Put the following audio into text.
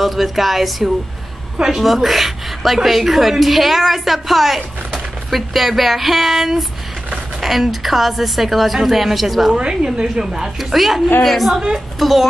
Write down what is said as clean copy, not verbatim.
With guys who look like they could tear us apart with their bare hands and cause us psychological damage as well. Flooring and there's no mattress. Oh yeah, there's floor.